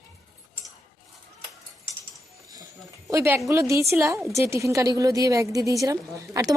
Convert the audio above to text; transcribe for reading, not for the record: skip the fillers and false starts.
ওই ব্যাগগুলো দিয়েছিলা, যে টিফিন কারিগুলো দিয়ে ব্যাগ দিয়ে দিয়েছিলাম। আর তোমার।